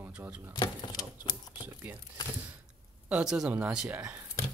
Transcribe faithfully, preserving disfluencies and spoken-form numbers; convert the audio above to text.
我抓住它，抓不住，随便。呃，这怎么拿起来？